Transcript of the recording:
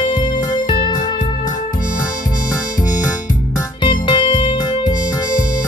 (no speech)